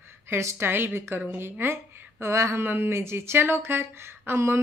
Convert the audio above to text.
Hair style भी करूँगी, हैं। वाह मम्मी जी, चलो खैर अब मम्मी।